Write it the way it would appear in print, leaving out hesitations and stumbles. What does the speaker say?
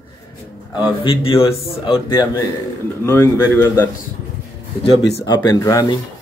our videos out there, knowing very well that the job is up and running.